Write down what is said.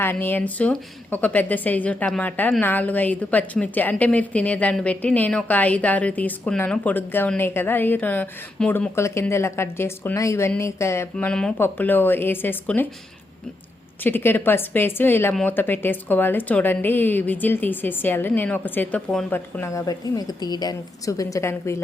Onions, ఒక పెద్ద size టమాటా, 4-5 పచ్చిమిర్చి, అంటే మీరు తినేదాన్ని బట్టి. నేను ఒక 5-6 తీసుకున్నాను, పొడుగ్గా ఉన్నాయి కదా. ఈ 3 ముక్కల కింద ఇలా కట్ చేసుకున్నా. ఇవన్నీ మనము పప్పులో వేసేసుకుని చిటికెడు పసుపు వేసి ఇలా మూత పెట్టేసుకోవాలి. చూడండి, విజిల్ తీసేసేయాలి. నేను ఒక చేతితో ఫోన్ పట్టుకున్నా కాబట్టి మీకు తీయడానికి చూపించడానికి వీలు.